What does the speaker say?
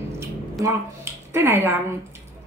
Ngon. Cái này là.